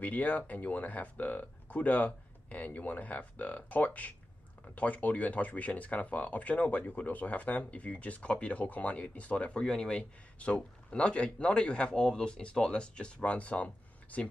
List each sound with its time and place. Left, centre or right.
0.0 s speech: left